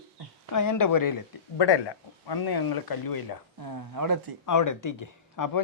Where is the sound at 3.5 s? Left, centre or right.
Right.